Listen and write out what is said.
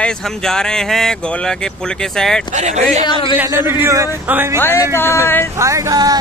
हम जा रहे हैं गोला के पुल के साइड। अरे भैया, वीडियो में।